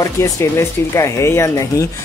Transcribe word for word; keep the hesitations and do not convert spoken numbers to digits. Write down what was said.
कि ये stainless steel का है या नहीं।